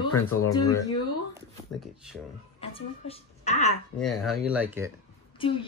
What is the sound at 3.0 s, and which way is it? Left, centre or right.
Speech, centre.